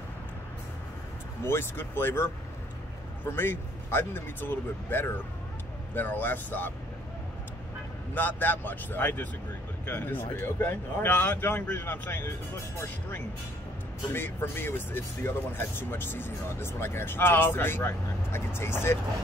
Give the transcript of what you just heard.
Moist, good flavor. For me, I think the meat's a little bit better than our last stop. Not that much, though. I disagree, but go ahead. You disagree? Okay. All right. No, the only reason I'm saying it looks more stringy. For me, it's the other one had too much seasoning on it. This one I can actually taste the meat. Right. I can taste it.